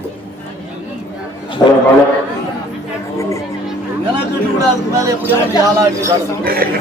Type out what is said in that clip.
எனக்கு கூட அதுக்கு மேல எப்படியோ ஒன்று ஏழாச்சு.